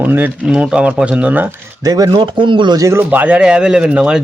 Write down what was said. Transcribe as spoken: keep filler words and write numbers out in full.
Net note আমার পছন্দ না। দেখবে নোট কোনগুলো, যেগুলো বাজারে অ্যাভেলেবেল না, মানে।